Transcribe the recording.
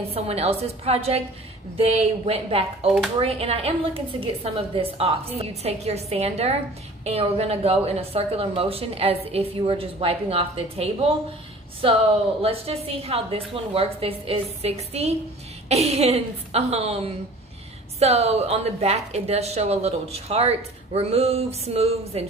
Someone else's project, they went back over it, and I am looking to get some of this off. You take your sander and we're gonna go in a circular motion as if you were just wiping off the table. So let's just see how this one works. This is 60, and so on the back it does show a little chart: remove, smooths, and